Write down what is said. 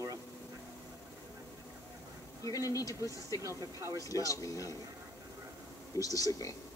You're gonna need to boost the signal if their power's low. Yes, we know. Boost the signal.